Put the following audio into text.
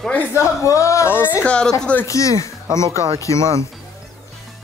Coisa boa, Olha os caras tudo aqui. Olha meu carro aqui, mano.